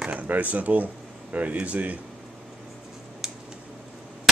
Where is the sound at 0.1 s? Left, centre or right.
Right.